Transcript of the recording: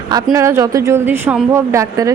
আপনারা যত জলদি সম্ভব ডাক্তারের